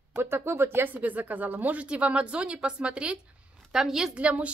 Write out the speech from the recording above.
Вот такой вот я себе заказала. Можете в Амазоне посмотреть. Там есть для мужчин.